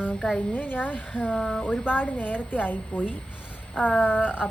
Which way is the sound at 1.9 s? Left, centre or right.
Left.